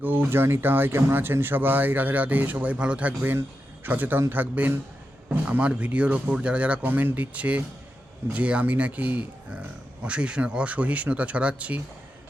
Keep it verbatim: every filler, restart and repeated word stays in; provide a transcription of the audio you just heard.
গৌর জয় নিতাই। কেমন আছেন সবাই? রাধে রাধে। সবাই ভালো থাকবেন, সচেতন থাকবেন। আমার ভিডিওর ওপর যারা যারা কমেন্ট দিচ্ছে যে আমি নাকি অসহিষ্ণু অসহিষ্ণুতা ছড়াচ্ছি।